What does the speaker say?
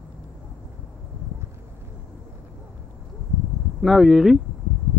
Nou, Jerry.